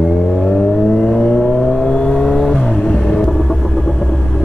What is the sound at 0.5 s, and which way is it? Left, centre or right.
Vehicle, centre.